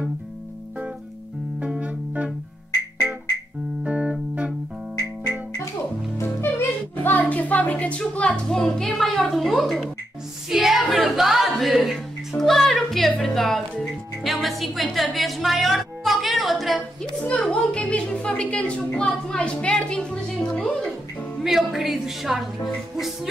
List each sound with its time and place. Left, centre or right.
1.6 s music: centre
3.8 s music: centre
4.9 s music: right
6.5 s music: left
7.0 s a sound: left
8.1 s speech: centre
10.5 s music: centre
13.2 s speech: centre
16.0 s music: centre
17.2 s a woman's voice: centre
21.4 s speech: centre